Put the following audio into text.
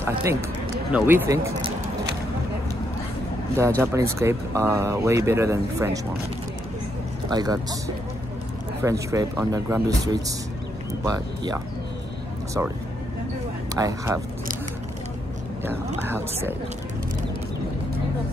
I think, no, we think the Japanese crepe are way better than French one. I got French crepe on the Granby streets, but yeah, sorry. I have to say.